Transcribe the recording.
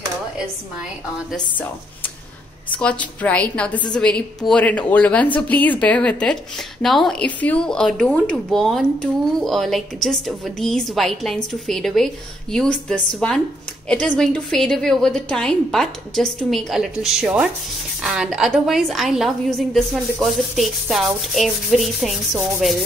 Here is my this Scotchbrite. Now this is a very poor and old one, so please bear with it. Now if you don't want to like just these white lines to fade away, use this one. It is going to fade away over the time, but just to make a little sure. And otherwise I love using this one because it takes out everything so well.